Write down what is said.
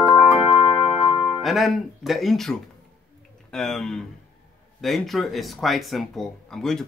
And then the intro. The intro is quite simple. I'm going to